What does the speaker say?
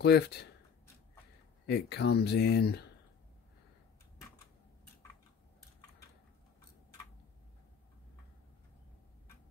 It comes in.